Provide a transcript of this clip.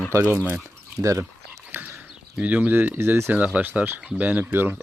Muhtaç olmayın derim. Videomu izlediyseniz arkadaşlar beğenip yorum.